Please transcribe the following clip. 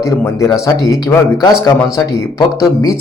मंदिरासाठी किंवा विकास कामांसाठी फक्त मीच.